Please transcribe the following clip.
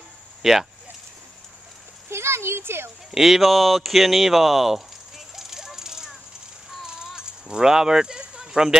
Yeah. He's on YouTube. Evel Knievel. Robert from